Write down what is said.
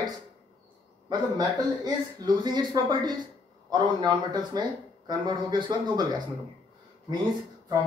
मतलब metal is losing its properties और वो नॉन मेटल्स में कन्वर्ट हो गया, उसके बाद नोबल गैस में convert. Means from